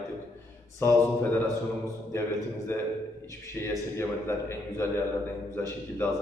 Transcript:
Sağ olsun federasyonumuz, devletimiz de hiçbir şeyi esirgemediler. En güzel yerlerde, en güzel şekilde hazırladılar.